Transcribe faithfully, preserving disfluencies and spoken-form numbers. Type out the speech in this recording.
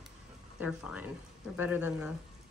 They're fine. They're better than the